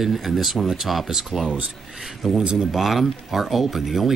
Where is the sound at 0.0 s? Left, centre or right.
Centre.